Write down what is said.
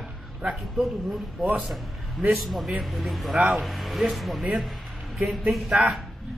Para que todo mundo possa, nesse momento eleitoral, nesse momento, quem tentar.